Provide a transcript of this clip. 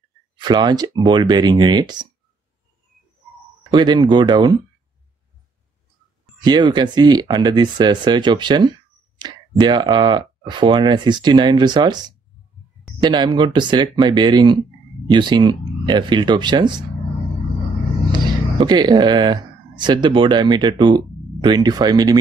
flange ball bearing units. Okay, then go down. Here you can see under this search option, there are 469 results. Then I'm going to select my bearing using filter options. Okay, set the bore diameter to 25 mm.